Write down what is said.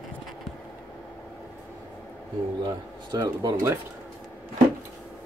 We'll start at the bottom left.